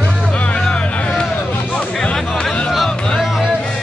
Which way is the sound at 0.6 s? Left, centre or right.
Centre.